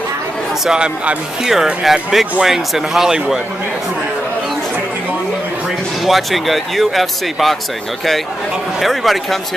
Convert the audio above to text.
So I'm here at Big Wings in Hollywood watching UFC boxing, okay? Everybody comes here.